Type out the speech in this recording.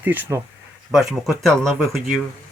Фактично, бачимо, котел на виході.